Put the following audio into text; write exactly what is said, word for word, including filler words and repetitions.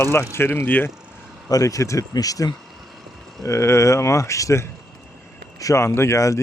Allah kerim diye hareket etmiştim. Ee, ama işte şu anda geldiğim.